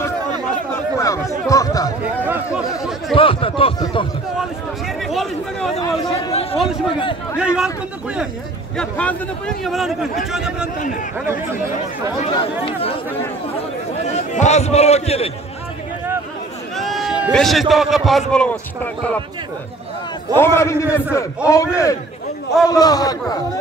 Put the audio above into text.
Qo'yamiz. To'xta. To'xta, to'xta, to'xta. Olishmagan odam olishmagan. Ya yolqinni qo'ying, ya pandini qo'ying, ya bularni qo'ying. Uch odam bilan tanlang. Paz polvon keling. Beshik toqqa Paz polvon chiqdi, talab chiqdi. Omadingni bersin. Amin. Allohu akbar.